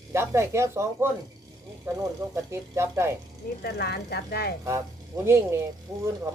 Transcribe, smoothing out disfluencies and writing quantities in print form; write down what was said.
จับได้แค่สองคนมีกระนุ่นกับกระติดจับได้ มีแต่หลานจับได้ ครับผู้ยิ่งนี่ผู้อื่นเขา